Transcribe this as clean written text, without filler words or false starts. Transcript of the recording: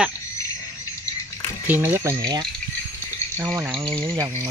Khiên nó rất là nhẹ, nó không có nặng như những dòng.